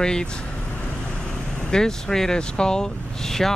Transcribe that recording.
This street is called